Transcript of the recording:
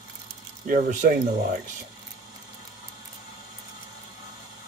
You ever seen the likes.